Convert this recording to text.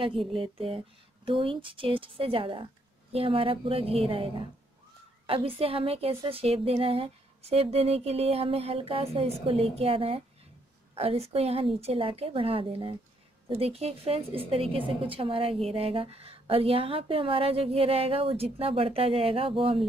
घेर लेते हैं, 2 इंच चेस्ट से ज़्यादा ये हमारा पूरा घेर आएगा। अब इसे हमें कैसे शेप देना है, शेप देने के लिए हमें हल्का सा इसको लेके आना है और इसको यहाँ नीचे लाके बढ़ा देना है। तो देखिए फ्रेंड्स, इस तरीके से कुछ हमारा घेर आएगा। और यहाँ पे हमारा जो घेर आएगा वो जितना बढ़ता जाएगा वो हम।